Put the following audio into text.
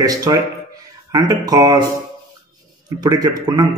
Destroy and cause ఇప్పుడే చెప్పుకున్నాం.